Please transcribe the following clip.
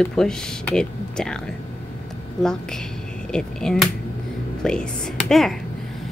Push it down. Lock it in place. There.